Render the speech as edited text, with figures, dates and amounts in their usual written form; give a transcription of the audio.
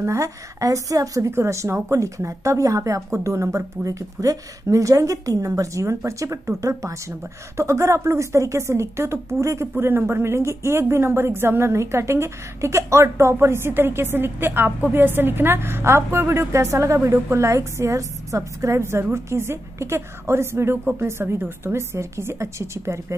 है। ऐसे आप सभी को रचनाओं को लिखना है, तब यहाँ पे आपको 2 नंबर पूरे के पूरे मिल जाएंगे, 3 नंबर जीवन परिचय पर, टोटल 5 नंबर। तो अगर आप लोग इस तरीके से लिखते हो तो पूरे के पूरे नंबर मिलेंगे, एक भी नंबर एग्जामिनर नहीं काटेंगे, ठीक है। और टॉपर इसी तरीके से लिखते, आपको भी ऐसे लिखना है। आपको वीडियो कैसा लगा, वीडियो को like share subscribe जरूर कीजिए, ठीक है। और इस वीडियो को अपने सभी दोस्तों में शेयर कीजिए, अच्छी अच्छी प्यारी प्यारी।